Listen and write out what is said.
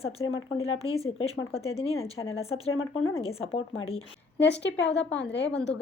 Subscribe ಮಾಡ್ಕೊಂಡಿಲ್ಲ, please request ಮಾಡ್ಕೊತಾ ಇದ್ದೀನಿ, ನನ್ನ ಚಾನೆಲ್ನ ಸಬ್ಸ್ಕ್ರೈಬ್ ಮಾಡಿಕೊಂಡು ನನಗೆ ಸಪೋರ್ಟ್ ಮಾಡಿ. ನೆಕ್ಸ್ಟ್ ಟಿಪ್ ಯಾವುದಪ್ಪ ಅಂದರೆ, ಒಂದು.